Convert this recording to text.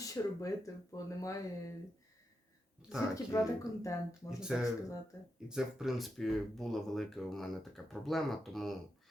Що робити, бо немає звідки брати контент, можна так сказати. І це, в принципі, була велика у мене така проблема, тому.